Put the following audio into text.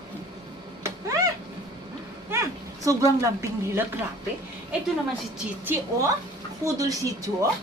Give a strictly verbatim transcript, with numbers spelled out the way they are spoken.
Mm. Mm. Sobrang lambing nila, grabe. Ito naman si Chichi, oh. Poodle Shih Tzu.